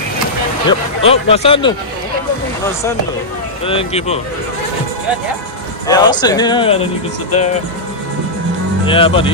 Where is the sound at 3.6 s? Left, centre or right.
Centre.